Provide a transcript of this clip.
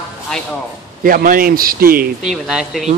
I-O. Yeah, my name's Steve. Steve, nice to meet.